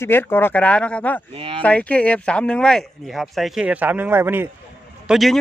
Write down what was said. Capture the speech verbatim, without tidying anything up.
สิบเอ็ดกรกฎาคมเนาะครับเนาะ ใส่ เค เอฟ สามสิบเอ็ด ไว้นี่ครับใส่ เค เอฟ สามสิบเอ็ด ไว้วันนี้ ตัวยืนอยู่